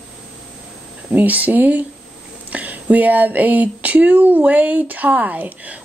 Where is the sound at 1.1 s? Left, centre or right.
Right.